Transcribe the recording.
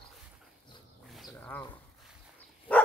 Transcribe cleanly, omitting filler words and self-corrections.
Bravo.